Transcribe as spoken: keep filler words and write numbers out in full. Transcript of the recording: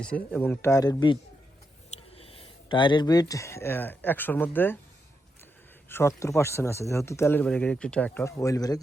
এবং টায়ারের বিট টায়ারের বিট একশোর মধ্যে সত্তর পার্সেন্ট আছে, যেহেতু তেলের ব্রেকের একটি tractor, oil brake.